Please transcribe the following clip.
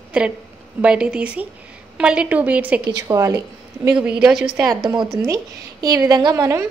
Thread బయటికి తీసి మళ్ళీ 2 బీడ్స్ ఎక్కించుకోవాలి. మీకు వీడియో చూస్తే అర్థమవుతుంది. ఈ విధంగా మనం